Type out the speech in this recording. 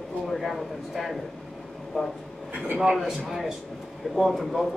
Cooler Hamilton standard, but not as high as the quantum dot.